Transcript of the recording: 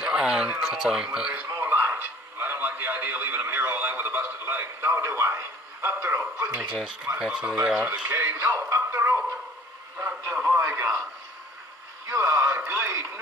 And cut on Where there's more light. I don't like the idea of leaving him here all night with a busted leg. Nor do I. Up the rope, quickly. Just compared to the arch. No, up the rope. Dr. Weigand, you are a great